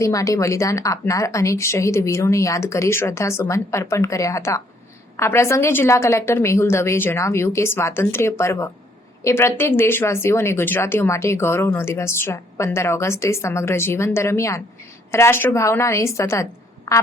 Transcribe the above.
માટે બલિદાન આપનાર અનેક શહીદ વીરોને યાદ કરી શ્રદ્ધાસુમન અર્પણ કર્યા હતા. આ પ્રસંગે જિલ્લા કલેક્ટર મેહુલ દવેએ જણાવ્યું કે સ્વાતંત્ર્ય પર્વ એ પ્રત્યેક દેશવાસીઓ અને ગુજરાતીઓ માટે ગૌરવનો દિવસ છે. 15 ઓગસ્ટે સમગ્ર જીવન દરમિયાન રાષ્ટ્રભાવનાને સતત.